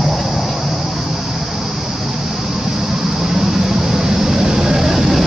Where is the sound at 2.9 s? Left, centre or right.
Centre.